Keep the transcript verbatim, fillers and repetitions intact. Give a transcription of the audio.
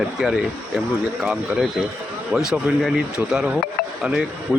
અત્યારે એમનું જે કામ કરે છે. વોઇસ ઓફ ઇન્ડિયાની જોતા રહો અને કોઈ.